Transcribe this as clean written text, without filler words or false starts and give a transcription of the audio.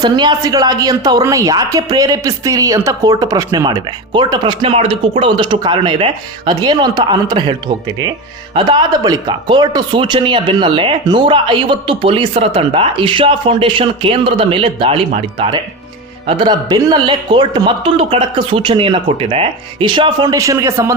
ಸನ್ಯಾಸಿಗಳಾಗಿ ಅಂತ ಅವರನ್ನ ಯಾಕೆ ಪ್ರೇರೇಪಿಸ್ತೀರಿ ಅಂತ ಕೋರ್ಟ್ ಪ್ರಶ್ನೆ ಮಾಡಿದೆ. ಕೋರ್ಟ್ ಪ್ರಶ್ನೆ ಮಾಡೋದಕ್ಕೂ ಕೂಡ ಒಂದಷ್ಟು ಕಾರಣ ಇದೆ, ಅದೇನು ಅಂತ ಆನಂತರ ಹೇಳ್ತಾ ಹೋಗ್ತೀನಿ. ಅದಾದ ಬಳಿಕ ಕೋರ್ಟ್ ಸೂಚನೆಯ ಬೆನ್ನಲ್ಲೇ 150 ಪೊಲೀಸರ ತಂಡ ಇಶಾ ಫೌಂಡೇಶನ್ ಕೇಂದ್ರದ ಮೇಲೆ ದಾಳಿ ಮಾಡಿದ್ದಾರೆ. ಅದರ ಬೆನ್ನಲ್ಲೇ ಕೋರ್ಟ್ ಮತ್ತೊಂದು ಖಡಕ್ ಸೂಚನೆಯನ್ನು ಕೊಟ್ಟಿದೆ. ಇಶಾ ಫೌಂಡೇಶನ್ಗೆ ಸಂಬಂಧ.